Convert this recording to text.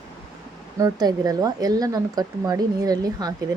ನೋಡ್ತಾ ಇದ್ದೀರಲ್ವ, ಎಲ್ಲ ನಾನು ಕಟ್ ಮಾಡಿ ನೀರಲ್ಲಿ ಹಾಕಿದೆ.